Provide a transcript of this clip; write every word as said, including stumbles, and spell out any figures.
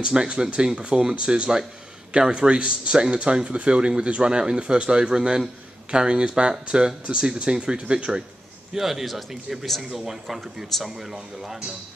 Some excellent team performances like Gareth Rees setting the tone for the fielding with his run out in the first over and then carrying his bat to, to see the team through to victory. Yeah, it is. I think every single one contributes somewhere along the line. Um,